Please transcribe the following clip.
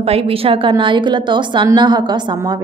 పై విశాఖ నాయకులతో సన్నాహక సమావేశం.